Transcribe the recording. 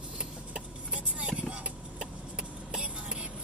歌つないでは。